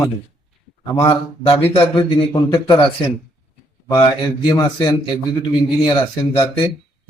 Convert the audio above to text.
আমার দাবি থাকবে, যিনি কন্ট্রাক্টর আছেন বা এসডিএম আছেন, এক্সিকিউটিভ ইঞ্জিনিয়ার আছেন, যাতে।